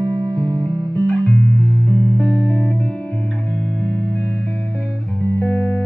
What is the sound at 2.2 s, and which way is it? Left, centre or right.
Music, centre.